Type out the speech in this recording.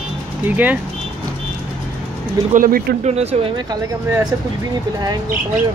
ठीक है, बिल्कुल अभी टुनटुने से हुए हैं, हालांकि हमने ऐसे कुछ भी नहीं पिलाया इनको, समझ।